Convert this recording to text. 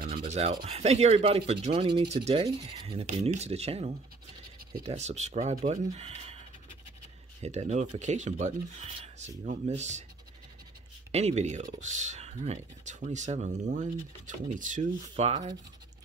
Numbers out. Thank you everybody for joining me today. And if you're new to the channel, hit that subscribe button, hit that notification button so you don't miss any videos. All right, 27, 1, 22, 5.